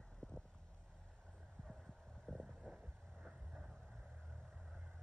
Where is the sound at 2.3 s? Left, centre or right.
Centre.